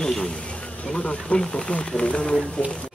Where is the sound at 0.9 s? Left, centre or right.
Left.